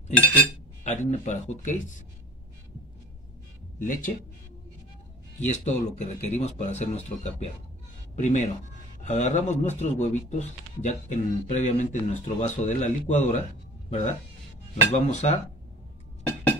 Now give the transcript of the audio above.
Harina para hotcakes, leche, y es todo lo que requerimos para hacer nuestro capeado. Primero, agarramos nuestros huevitos ya previamente en nuestro vaso de la licuadora, ¿verdad? Los vamos a